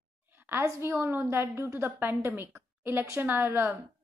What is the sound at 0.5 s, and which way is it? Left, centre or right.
A woman's voice, right.